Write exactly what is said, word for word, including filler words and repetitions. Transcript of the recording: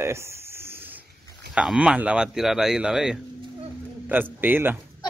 Es... Jamás la va a tirar ahí la bella. Estas pilas.